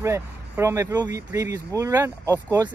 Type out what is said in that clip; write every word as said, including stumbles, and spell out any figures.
From a previous bull run, of course.